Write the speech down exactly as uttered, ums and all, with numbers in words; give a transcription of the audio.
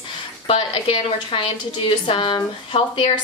But again, we're trying to do some healthier